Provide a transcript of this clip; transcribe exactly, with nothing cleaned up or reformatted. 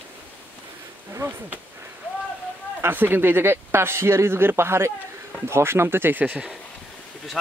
আছে কিন্তু এই জায়গায় টারশিয়ারি যুগের পাহাড়ে ধস নামতে চাইছে সে।